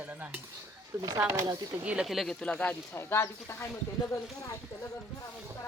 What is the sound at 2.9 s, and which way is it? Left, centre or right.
Speech, left.